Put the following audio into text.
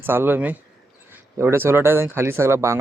चाललो मी. एवढे सोलट आहेत आणि खाली सगळा बांगडा.